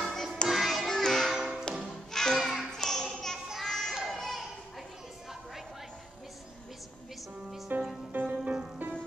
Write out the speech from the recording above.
I think it's up right by Miss.